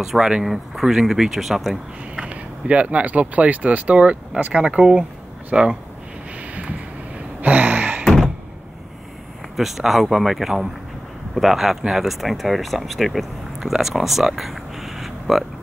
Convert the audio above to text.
Was riding, cruising the beach or something. You got a nice little place to store it. That's kind of cool. So just I hope I make it home without having to have this thing towed or something stupid, because that's gonna suck. But